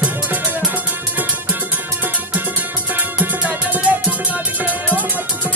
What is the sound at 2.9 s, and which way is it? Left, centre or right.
Music, right.